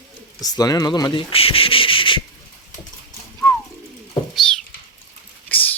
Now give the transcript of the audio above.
Islanıyorsun oğlum, hadi.